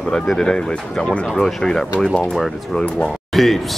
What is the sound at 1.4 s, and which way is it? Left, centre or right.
Speech, centre.